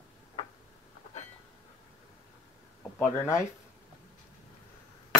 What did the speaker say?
A butter knife.